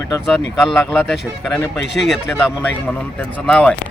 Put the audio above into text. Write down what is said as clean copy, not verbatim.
मीटरचा निकाल लागला, त्या शेतकऱ्याने पैसे घेतले, दामू नाईक म्हणून त्यांचं नाव आहे.